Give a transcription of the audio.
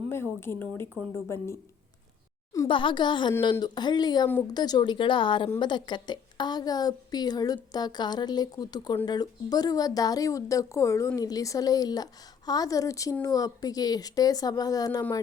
ಒಮ್ಮೆ ಹೋಗಿ ನೋಡಿಕೊಂಡು ಬನ್ನಿ. ಭಾಗ 11. ಹಳ್ಳಿಯ ಮುಗ್ಧ ಜೋಡಿಗಳ ಆರಂಭದ ಕತೆ. ಆಗ ಅಪ್ಪಿ ಅಳುತ್ತಾ ಕಾರಲ್ಲೇ ಕೂತುಕೊಂಡಳು. ಬರುವ ದಾರಿಯುದ್ದಕ್ಕೂ ಅಳು ನಿಲ್ಲಿಸಲೇ ಇಲ್ಲ. ಆದರೂ ಚಿನ್ನು ಅಪ್ಪಿಗೆ ಎಷ್ಟೇ ಸಮಾಧಾನ.